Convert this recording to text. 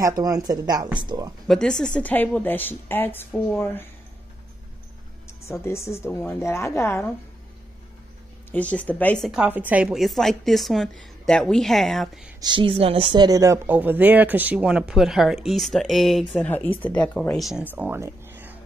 Have to run to the dollar store. But this is the table that she asked for. So this is the one that I got them. It's just a basic coffee table. It's like this one that we have. She's going to set it up over there because she want to put her Easter eggs and her Easter decorations on it.